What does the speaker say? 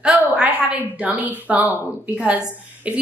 Oh, I have a dummy phone because if you